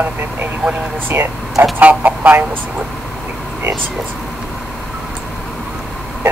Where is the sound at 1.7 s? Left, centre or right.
Right.